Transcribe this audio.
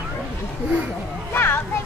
Now.